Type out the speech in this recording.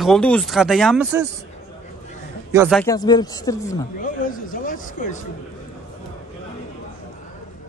Qo'lda o'zi qadaganmisiz? Yo заказ berib tiktirdingizmi? Yo'q, o'zi заводской.